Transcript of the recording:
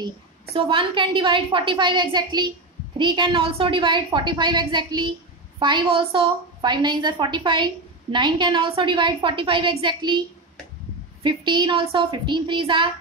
So 1 can divide 45 exactly, 3 can also divide 45 exactly, 5 also, 5 9s are 45, 9 can also divide 45 exactly, 15 also, 15 3s are.